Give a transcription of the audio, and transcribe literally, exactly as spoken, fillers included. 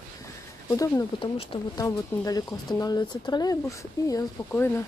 Удобно, потому что вот там вот недалеко останавливается троллейбус, и я спокойно.